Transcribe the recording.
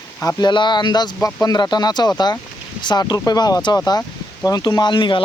आपल्याला अंदाज 15 टनाचा होता, 60 रुपये भावाचा होता, परंतु माल निघाला.